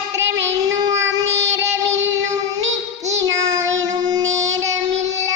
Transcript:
എണ്ണുവാൻ നേരമില്ലുണ്ണിക്കിനാവിനും നേരമില്ല.